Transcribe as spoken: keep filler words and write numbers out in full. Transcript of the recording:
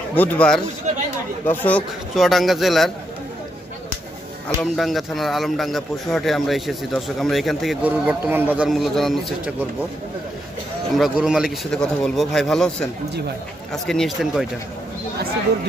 বুধবার। দর্শক, চুয়াডাঙ্গা জেলার আলমডাঙ্গা থানার আলমডাঙ্গা পশুহাটে আমরা এসেছি। দর্শক, আমরা এখান থেকে গরুর বর্তমান বাজার মূল্য জানানোর চেষ্টা করব। আমরা গরু মালিকের সাথে কথা বলবো। ভাই, ভালো আছেন? জি ভাই। আজকে নিয়ে এসেছেন কয়টা? আজকে গরু।